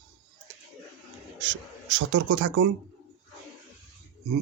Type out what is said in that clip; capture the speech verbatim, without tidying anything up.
সতর্ক থাকুন।